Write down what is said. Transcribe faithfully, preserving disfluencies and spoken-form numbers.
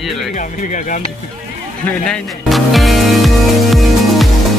मिल गया, मिल गया गांधी। नहीं नहीं।